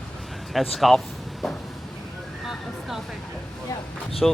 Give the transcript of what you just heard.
And scarf. A scarf. Yeah. So.